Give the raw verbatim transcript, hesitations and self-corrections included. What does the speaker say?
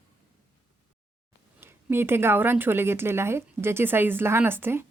मी इथे गावरान छोले घेतलेले आहेत, ज्याची साईज लहान असते.